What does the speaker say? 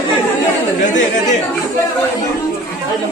Ready, ready.